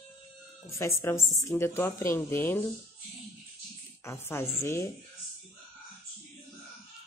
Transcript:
Confesso pra vocês que ainda tô aprendendo a fazer.